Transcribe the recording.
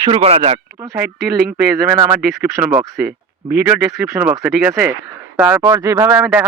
শুরু করা যাক। নতুন সাইটটির লিঙ্ক পেয়ে যাবেন আমার ডিসক্রিপশন বক্সে, ভিডিও ডিসক্রিপশন বক্সে, ঠিক আছে? তারপর যেভাবে আমি দেখা।